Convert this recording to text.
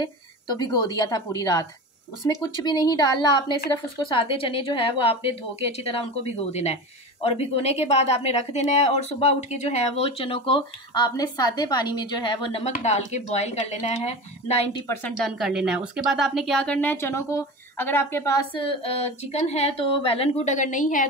तो भिगो दिया था पूरी रात। उसमें कुछ भी नहीं डालना आपने, सिर्फ उसको सादे चने जो है वो आपने धो के अच्छी तरह उनको भिगो देना है और भिगोने के बाद आपने रख देना है। और सुबह उठ के जो है वो चनों को आपने सादे पानी में जो है वो नमक डाल के बॉईल कर लेना है, 90% डन कर लेना है। उसके बाद आपने क्या करना है, चनों को अगर आपके पास चिकन है तो well and good, अगर नहीं है।